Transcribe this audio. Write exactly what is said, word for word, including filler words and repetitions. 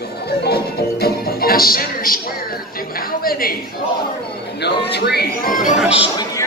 Now center square through how many? No, three. Swing your